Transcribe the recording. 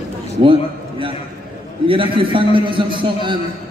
One. Ja. Und gedacht, wir fangen mit unserem Song an.